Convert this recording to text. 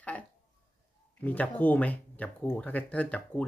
ค่ะ มีจับคู่ไหมจับคู่ถ้าจับคู่